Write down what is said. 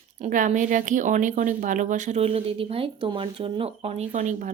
গ্রামের রাখি অনেক অনেক ভালোবাসা রইল দিদিভাই, তোমার জন্য অনেক অনেক ভালো।